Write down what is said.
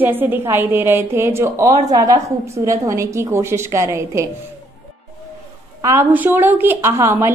जैसे दिखाई दे रहे थे, जो और ज्यादा खूबसूरत होने की कोशिश कर रहे थे। आभूषणों की आहा।